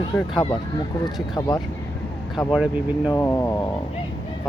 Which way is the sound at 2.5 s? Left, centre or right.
Centre.